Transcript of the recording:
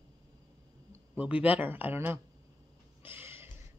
will be better. I don't know.